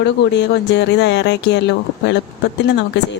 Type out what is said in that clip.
കൂടിയ കൊഞ്ചുകറി തയ്യാറാക്കിയല്ലോ. അപ്പോൾ എളുപ്പത്തിൽ നമുക്ക് ചെയ്ത്.